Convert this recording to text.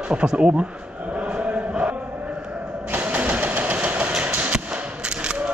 Aufpassen oben.